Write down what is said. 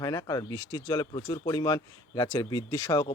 হয় না, কারণ বৃষ্টির জলে প্রচুর পরিমাণ গাছের বৃদ্ধি সহায়ক।